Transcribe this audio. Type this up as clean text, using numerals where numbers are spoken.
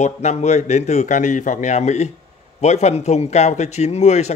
150 đến từ California, Mỹ. Với phần thùng cao tới 90 cm.